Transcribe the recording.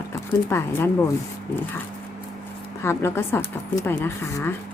กลับขึ้นไปด้านบนนี่ค่ะ พับแล้วก็สอดกลับขึ้นไปนะคะ